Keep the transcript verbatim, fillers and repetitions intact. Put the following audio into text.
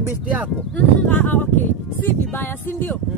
Best yako. Mm, ah, ah, okay. Si vibaya, si ndio?